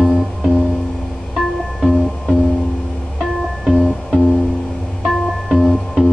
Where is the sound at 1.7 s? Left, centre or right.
Centre.